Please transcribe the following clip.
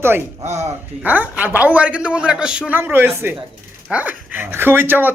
হ্যাঁ, ঠিক। হ্যাঁ, আর বাবু ভাইয়ের কিন্তু বন্ধুরা একটা সুনাম রয়েছে। হ্যাঁ, খুবই চমৎকার।